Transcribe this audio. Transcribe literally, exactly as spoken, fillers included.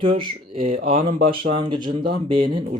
E, A'nın başlangıcından B'nin.